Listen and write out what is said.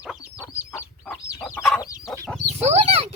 சூடா.